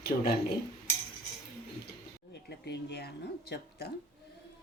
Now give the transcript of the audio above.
చూడండి ఎట్లా క్లీన్ చేయాలో చెప్తా.